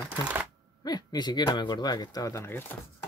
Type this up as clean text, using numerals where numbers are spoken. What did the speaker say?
Ni siquiera me acordaba que estaba tan abierto.